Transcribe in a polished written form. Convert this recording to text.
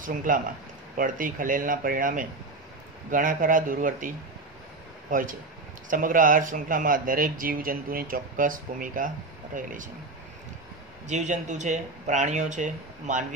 શૃંખલામાં પડતી ખલેલના પરિણામે ઘણા ખરા દૂરવર્તી હોય છે. સમગ્ર આહાર શૃંખલામાં દરેક જીવજંતુની ચોક્કસ ભૂમિકા રહેલી છે. જીવજંતુ છે, પ્રાણીઓ છે, માનવી.